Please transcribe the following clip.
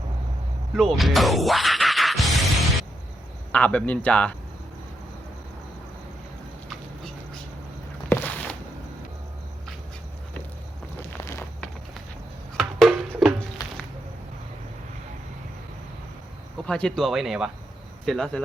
โล่งเลย อาบแบบนินจา โอ้ ผ้าเช็ดตัวไว้ไหนวะ เสร็จแล้วเสร็จแล้ว